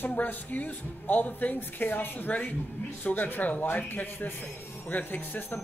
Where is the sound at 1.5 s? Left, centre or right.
Left.